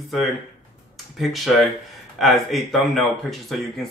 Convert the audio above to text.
Picture as a thumbnail picture so you can